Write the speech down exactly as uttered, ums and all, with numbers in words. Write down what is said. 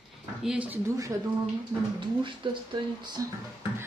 Есть душ, я думала, нам душ достанется.